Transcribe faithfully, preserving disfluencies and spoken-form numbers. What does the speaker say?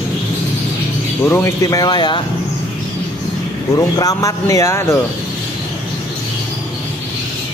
Burung istimewa ya. Burung keramat nih ya tuh.